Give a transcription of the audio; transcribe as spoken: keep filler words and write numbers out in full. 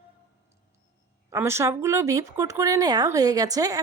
আমার সবগুলো beef coat করে নেওয়া হয়ে গেছে।